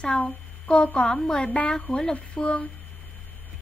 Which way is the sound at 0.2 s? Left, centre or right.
Left.